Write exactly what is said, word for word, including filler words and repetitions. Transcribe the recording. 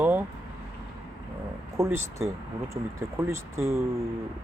어, call list, 오른쪽 밑에 call list.